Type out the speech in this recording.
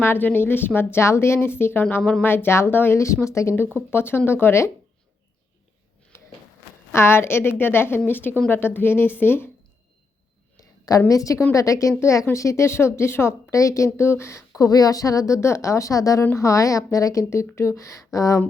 মার জন্য ইলিশ মাছ জাল দিয়ে নিচ্ছি, কারণ আমার মায়ের জাল দেওয়া ইলিশ মাছটা কিন্তু খুব পছন্দ করে। আর এদিক দিয়ে দেখেন মিষ্টি কুমড়াটা ধুয়ে নিছি, কারণ মিষ্টি কুমড়াটা কিন্তু এখন শীতের সবজি সবটাই কিন্তু খুবই অসাধারণ হয়। আপনারা কিন্তু একটু